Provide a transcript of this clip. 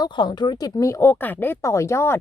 จ้าของธุรกิจมีโอกาสได้ต่อยอด